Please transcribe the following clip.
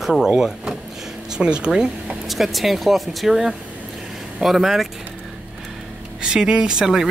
Corolla. This one is green. It's got tan cloth interior, automatic, CD, satellite.